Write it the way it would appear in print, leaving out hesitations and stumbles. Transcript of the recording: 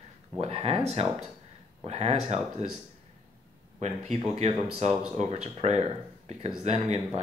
What has helped is when people give themselves over to prayer, because then we invite